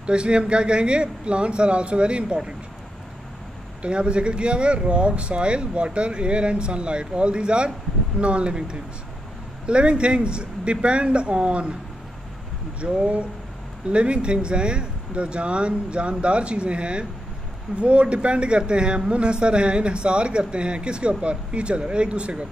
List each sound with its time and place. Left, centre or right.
0.0 s speech: right
3.8 s speech: right
12.8 s speech: right